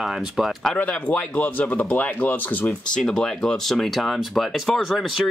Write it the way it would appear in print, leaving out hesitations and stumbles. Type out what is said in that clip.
Times, but I'd rather have white gloves over the black gloves because we've seen the black gloves so many times. But as far as Rey Mysterio